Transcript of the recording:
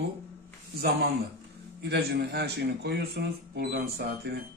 Bu zamanlı. İlacını, her şeyini koyuyorsunuz. Buradan saatini.